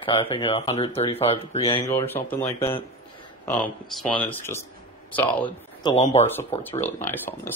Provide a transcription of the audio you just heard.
I think a 135-degree angle or something like that. This one is just solid. The lumbar support's really nice on this.